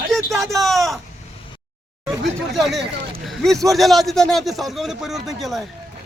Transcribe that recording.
दादा 20 वर्ष आले, 20 वर्षाला आधी त्यांनी आमच्या सासगावमध्ये परिवर्तन केलं आहे.